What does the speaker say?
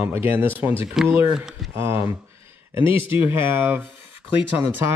Again, this one's a Kohler. And these do have cleats on the top.